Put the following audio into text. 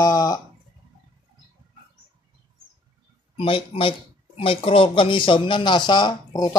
Microorganism na nasa prutas.